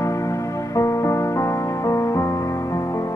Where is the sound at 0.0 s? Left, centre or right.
Left.